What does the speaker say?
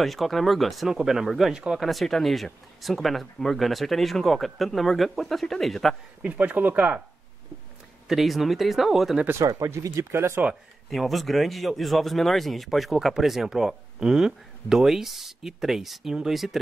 A gente coloca na Morgana. Se não couber na Morgana, a gente coloca na sertaneja. Se não couber na Morgana, na sertaneja, a gente coloca tanto na Morgana quanto na sertaneja, tá? A gente pode colocar 3 numa e 3 na outra, né, pessoal? Pode dividir, porque olha só, tem ovos grandes e os ovos menorzinhos. A gente pode colocar, por exemplo, ó, 1, 2 e 3. E 1, 2 e 3.